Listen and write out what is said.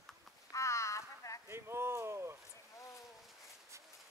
Ah, foi fraco. Queimou! Queimou.